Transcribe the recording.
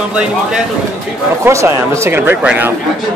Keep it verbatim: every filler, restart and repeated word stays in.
Play any more casual? Of course I am. I'm just taking a break right now.